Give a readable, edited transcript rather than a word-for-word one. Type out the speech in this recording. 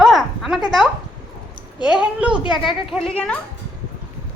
আমাকে দাও। এ হ্যাংলু, তুই একা একা খেলি কেন?